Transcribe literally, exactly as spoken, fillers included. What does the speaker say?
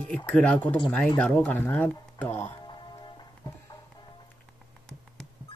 食らうこともないだろうからな、と。